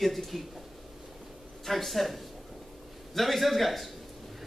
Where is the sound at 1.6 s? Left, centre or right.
Centre.